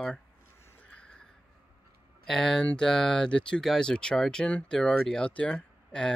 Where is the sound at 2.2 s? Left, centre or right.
Centre.